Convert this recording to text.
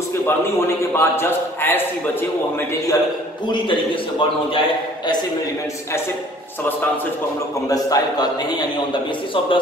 उसके बर्निंग होने के बाद जस्ट ऐश ही बचे, वो मटेरियल पूरी तरीके से बर्न हो जाए, ऐसे एलिमेंट्स, ऐसे सबस्टांसेस को हम लोग कंबस्टाइल कहते हैं। यानी on the basis of the